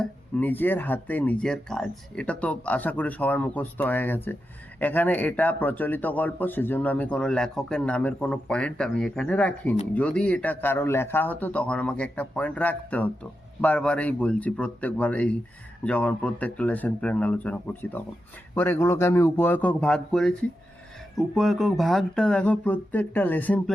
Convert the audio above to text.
নিজের হাতে নিজের কাজ, এটা তো আশা করি সবার মুখস্থ হয়ে গেছে। এখানে এটা প্রচলিত গল্প, সেজন্য আমি কোনো লেখকের নামের কোনো পয়েন্ট আমি এখানে রাখিনি। যদি এটা কারো লেখা হতো তখন আমাকে একটা পয়েন্ট রাখতে হতো। বারবার এই বলছি, প্রত্যেকবার এই যখন প্রত্যেকটা লেসন প্ল্যান আলোচনা করছি তখন। এবার এগুলোকে আমি উপ একক ভাগ করেছি। উপ একক ভাগটা দেখো, প্রত্যেকটা লেসন।